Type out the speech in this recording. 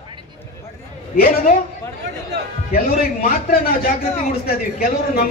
ಏನದು? ಕೆಲವರಿಗೆ ಮಾತ್ರ ನಾವು ಜಾಗೃತಿ ಮೂಡಿಸ್ತಾ ಇದೀವಿ, ಕೆಲವರು ನಮ್ಮ.